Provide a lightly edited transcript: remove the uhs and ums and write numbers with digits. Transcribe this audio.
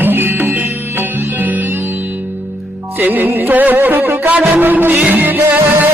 செஞ்சோற்று கடன் தீர்க்க.